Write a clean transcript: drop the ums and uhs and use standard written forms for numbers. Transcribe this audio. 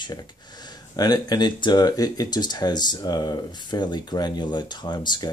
Check. And it just has fairly granular timescale.